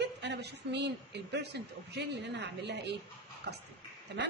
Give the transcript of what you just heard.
أنا بشوف مين ال percent of gel اللي أنا هعمل لها إيه؟ casting، تمام.